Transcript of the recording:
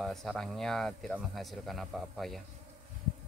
Sarangnya tidak menghasilkan apa-apa ya.